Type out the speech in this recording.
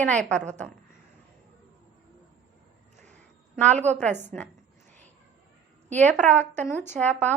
సీనాయి పర్వతం. నాలుగో ప్రశ్న, ఏ ప్రవక్తను చేప